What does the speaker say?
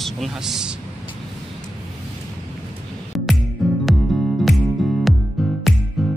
Unhas.